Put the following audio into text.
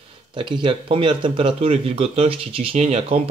takich jak pomiar temperatury, wilgotności, ciśnienia, kompas.